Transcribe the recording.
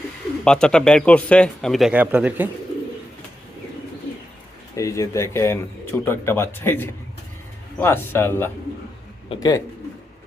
বাচ্চাটা বের করছে, আমি দেখাই আপনাদেরকে। এই যে দেখেন, ছোট একটা বাচ্চা, এই যে মাশাআল্লাহ। ওকে।